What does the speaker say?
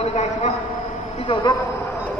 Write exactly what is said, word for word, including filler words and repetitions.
お願いします。以上。